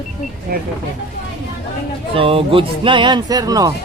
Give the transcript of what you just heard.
So, goods na yan, sir, no?